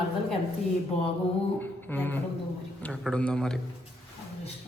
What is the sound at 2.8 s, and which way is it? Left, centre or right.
Speech, centre.